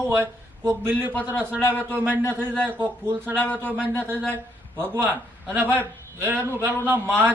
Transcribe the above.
હોય, કોઈક બિલ્લી પત્ર ચડાવે તોય માન્ય થઈ જાય, કોઈક ફૂલ ચડાવે તોય માન્ય થઈ જાય ભગવાન. અને ભાઈ, એનું પેલું નામ મહા.